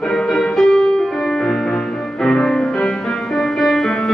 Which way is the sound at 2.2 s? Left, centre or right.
Centre.